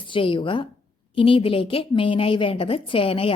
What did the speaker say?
ചെയ്യുക. ഇനി ഇതിലേക്ക് മെയിനായി വേണ്ടത് ചേനയാണ്.